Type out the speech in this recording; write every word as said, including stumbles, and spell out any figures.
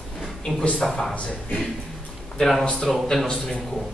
In questa fase della nostro, del nostro incontro.